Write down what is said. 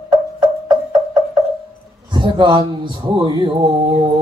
세간소요.